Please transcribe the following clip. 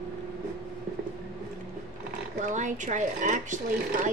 Well, I try actually find.